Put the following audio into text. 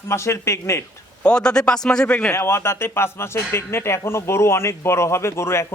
মাসের প্রেগনেন্ট। ও দাঁতে 5 মাসের প্রেগনেন্ট। হ্যাঁ, ও দাঁতে 5 মাসের প্রেগনেন্ট। এখনো গরু অনেক বড় হবে, গরু।